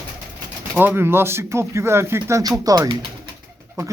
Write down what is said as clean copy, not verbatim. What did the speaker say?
Abim lastik top gibi, erkekten çok daha iyi. Bakın.